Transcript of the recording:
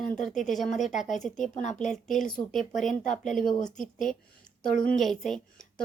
नंतर ते त्याच्यामध्ये टाकायचं. ते पण आपल्याला तेल सुटेपर्यंत आपल्याला व्यवस्थित ते तळून घ्यायचं आहे.